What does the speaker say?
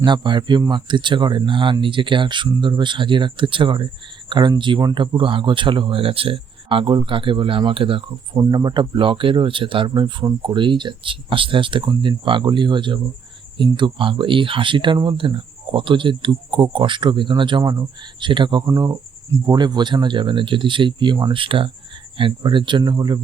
না পারফিউম মাখতে ইচ্ছা করে, না নিজেকে আর সুন্দরভাবে সাজিয়ে রাখতে ইচ্ছা করে, কারণ জীবনটা পুরো আগোছালো হয়ে গেছে। পাগল কাকে বলে আমাকে দেখো, ফোন নাম্বারটা ব্লকে রয়েছে, তারপর আমি ফোন করেই যাচ্ছি। আস্তে আস্তে কোনদিন পাগলই হয়ে যাব। কিন্তু পাগল এই হাসিটার মধ্যে না কত যে দুঃখ কষ্ট বেদনা জমানো, সেটা কখনো বলে বোঝানো যাবে না। যদি সেই প্রিয় মানুষটা একবারের জন্য হলে।